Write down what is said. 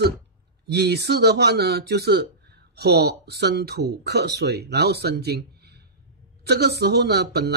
乙巳的话呢，就是火生土克水，然后生金。这个时候呢，本来。